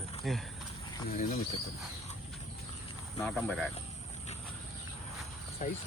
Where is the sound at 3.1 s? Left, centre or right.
Centre.